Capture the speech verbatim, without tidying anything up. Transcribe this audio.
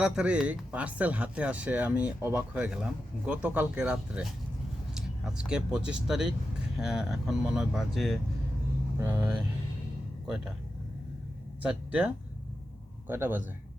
তাড়াতাড়ি পার্সেল হাতে আসে, আমি অবাক হয়ে গেলাম। গতকালকে রাত্রে, আজকে পঁচিশ তারিখ, এখন মনে হয় বাজে প্রায় কয়টা, চারটা, কয়টা বাজে?